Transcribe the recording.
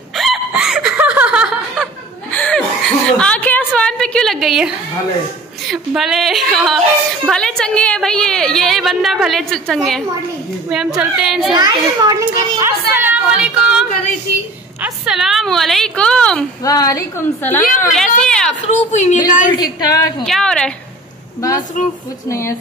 आंखें आसमान पे क्यों लग गई है? भले भले चंगे हैं भाई, ये बंदा भले चंगे हैं। हम चलते हैं इनसे। अस्सलाम वालेकुम। अस्सलाम वालेकुम। वालेकुम सलाम। कैसी है आप? मसरूफ हुई। बिल्कुल ठीक ठाक। क्या हो रहा है? बस कुछ नहीं है।